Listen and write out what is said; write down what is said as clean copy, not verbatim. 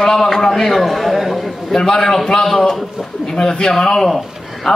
Hablaba con un amigo del barrio Los Platos y me decía: Manolo,